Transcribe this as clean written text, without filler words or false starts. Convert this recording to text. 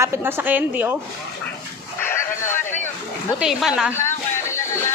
Lapit na sa candy, oh. Buti iba na.